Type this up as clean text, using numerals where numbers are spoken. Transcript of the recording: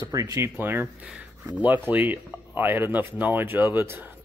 It's a pretty cheap planter. Luckily, I had enough knowledge of it.